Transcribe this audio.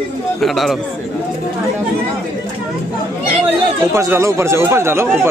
हाँ डालो, ऊपर से डालो, ऊपर से, ऊपर से डालो, ऊपर।